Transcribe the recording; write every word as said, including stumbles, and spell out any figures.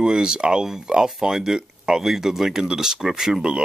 Is I'll I'll find it. I'll leave the link in the description below.